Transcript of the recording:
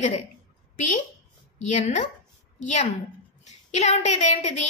P N M ఇలా ఉంటే ఇదేంటిది?